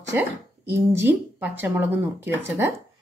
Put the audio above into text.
ഇഞ്ചിയും പച്ചമുളകും നുറുക്കി വെച്ചത്.